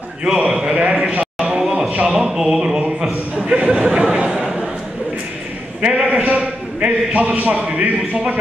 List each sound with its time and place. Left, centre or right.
0.5 s a man's voice: centre
0.7 s a sound: right
5.9 s a man's voice: right